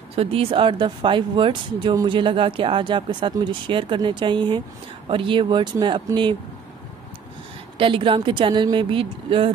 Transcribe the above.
So these are the 5 words जो मुझे लगा कि आज आपके साथ मुझे शेयर करने चाहिए हैं और ये वर्ड्स मैं अपने टेलीग्राम के चैनल में भी।